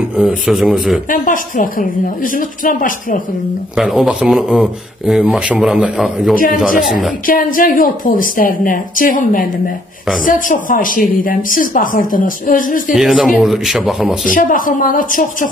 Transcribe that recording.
Sözünüzü. Mən baş prokuroruna, üzümü tuturam baş prokuroruna. Bəli, o vaxt bunu maşın vuranda yol idarəsində. Gəncə yol polislərinə, Ceyhun müəllimə. Sizə çox xahiş eləyirəm. Siz baxırdınız. Özünüz dediniz ki, yenidən burada işə baxılmasın. İşə baxılmağına çox-çox.